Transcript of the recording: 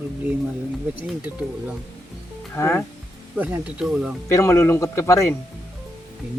Problema yun. Basta yung totoo lang. Ha? Basta yung totoo lang. Pero malulungkot ka pa rin.